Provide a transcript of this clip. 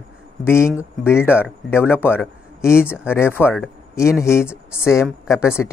Being builder developer, is referred in his same capacity.